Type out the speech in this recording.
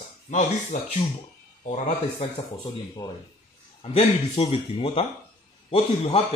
Now this is a cube or a lattice structure for sodium chloride. And then we dissolve it in water. What will happen?